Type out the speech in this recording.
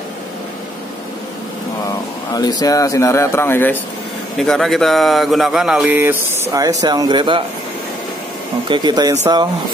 Wow, alisnya sinarnya terang ya guys. Ini karena kita gunakan alis AS yang grade A. Oke, kita install.